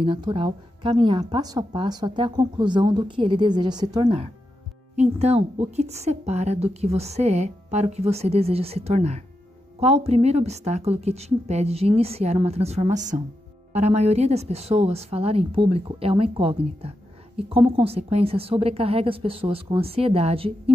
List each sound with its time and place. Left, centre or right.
0.0 s a woman's voice: centre